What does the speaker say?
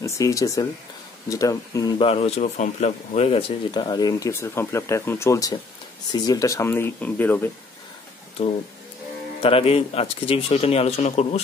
CHSL যেটা বার হয়েছে বা form fill up হয়ে গেছে যেটা, আর এমটিএসএল ফর্ম ফিল আপটা এখন চলছে, সিজিএলটা সামনেই বেরোবে। তো তার আগে আজকে যে বিষয়টা নিয়ে আলোচনা করব।